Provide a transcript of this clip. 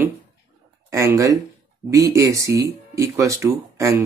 Angle BAC equals to angle.